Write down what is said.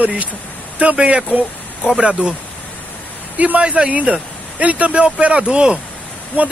Motorista também é cobrador. E mais ainda, ele também é operador. Uma